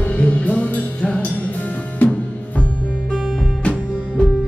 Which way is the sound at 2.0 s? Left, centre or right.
Left.